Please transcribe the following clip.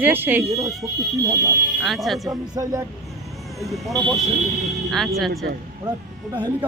যে সেই এটা শক্তি 3000। আচ্ছা আচ্ছা। মিসাইল এক, এই যে বরাবর। আচ্ছা আচ্ছা। ওটা।